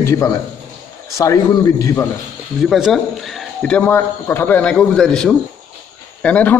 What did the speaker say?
বৃদ্ধি পালে, 4 গুণ বৃদ্ধি পালে। বুজি পাইছে? এতিয়া মই কথাটো এনেকৈও বুজাই দিছোঁ। এনেধৰণৰ।